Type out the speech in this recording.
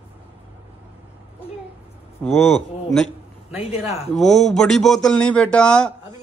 वो नहीं, नहीं दे रहा। वो बड़ी बोतल नहीं बेटा।